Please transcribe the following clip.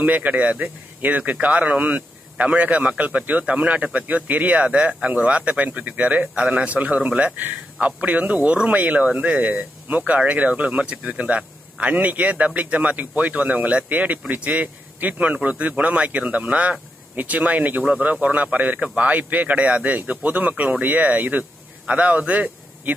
கிடையாது. இதற்கு காரணம் தமிழக மக்கள் பற்றியோ தமிழ்நாட்டை பற்றியோ தெரியாத அங்க ஒரு வார்த்தை பயன்படுத்திருக்காரு, அதை நான் சொல்ல விரும்பல. அப்படி வந்து ஒருமையில வந்து மு.க. அழகிரி அவர்கள் விமர்சித்திருக்கின்றார். அன்னைக்கே தப்லீக் ஜமாத்துக்கு போயிட்டு வந்தவங்களை தேடி பிடிச்சி ட்ரீட்மெண்ட் கொடுத்து குணமாக்கி இருந்தோம்னா நிச்சயமா இன்னைக்கு இவ்வளவு தூரம் கொரோனா பரவி இருக்க வாய்ப்பே கிடையாது. இது பொதுமக்களுடைய இது, அதாவது.